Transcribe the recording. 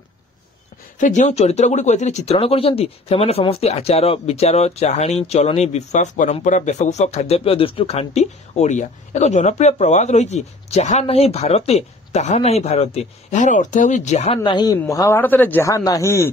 ସେ ଯେଉଁ ଚରିତ୍ର ଗୁଡ଼ିକୁ ଏଥିରେ ଚିତ୍ରଣ କରିଛନ୍ତି, ସେମାନେ ସମସ୍ତେ ଆଚାର ବିଚାର, ଚାହାଣୀ, ଚଲନୀ, ବିଶ୍ୱାସ, ପରମ୍ପରା, ବେଶଭୂଷ, ଖାଦ୍ୟପେୟ ଦୃଷ୍ଟିରୁ ଖାଣ୍ଟି ଓଡ଼ିଆ। ଏକ ଜନପ୍ରିୟ ପ୍ରବାଦ ରହିଛି, ଯାହା ନାହିଁ ଭାରତେ ତାହା ନାହିଁ ଭାରତେ। ଏହାର ଅର୍ଥ ହେଉଛି ଯାହା ନାହିଁ ମହାଭାରତରେ ଯାହା ନାହିଁ।